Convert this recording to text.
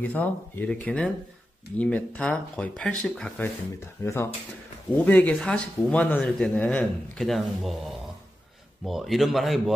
여기서 이렇게는 2m 거의 80 가까이 됩니다. 그래서 500에 45만원일 때는 그냥 뭐 이런 말 하기.